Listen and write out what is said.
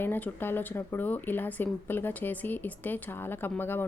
అయినా చుట్టాలు వచ్చినప్పుడు ఇలా సింపుల్గా చేసి ఇస్తే చాలా కమ్మగా.